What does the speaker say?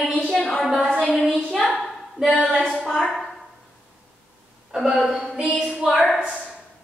Indonesian or Bahasa Indonesia, the last part about these words.